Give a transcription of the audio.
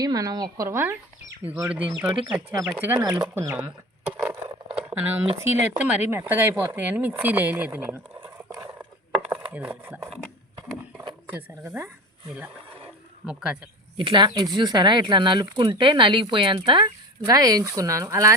మనం ఒక్కరువ ఇది కూడా దీంతో కచ్చా పచ్చిగా నలుపుకున్నాము. మనం మిక్సీలో అయితే మరీ మెత్తగా అయిపోతాయని మిక్సీలో వేయలేదు నేను. ఇది ఇట్లా చూసారు కదా, ఇలా ముక్క ఇట్లా ఇది చూసారా, ఇట్లా నలుపుకుంటే నలిగిపోయేంతగా వేయించుకున్నాను. అలా.